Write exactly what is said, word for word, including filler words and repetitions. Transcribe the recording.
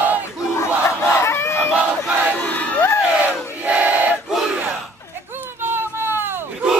E kūmāmao! E kūmāmao!